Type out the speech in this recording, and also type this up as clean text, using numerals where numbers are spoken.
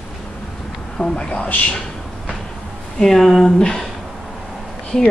Oh my gosh. And here.